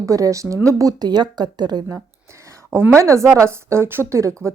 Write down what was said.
Обережні, не будьте як Катерина. В мене зараз 4 квитки.